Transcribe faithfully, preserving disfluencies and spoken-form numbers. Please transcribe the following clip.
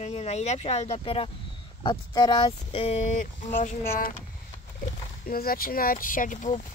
Nie najlepsze, ale dopiero od teraz y, można y, no, zaczynać siać bób.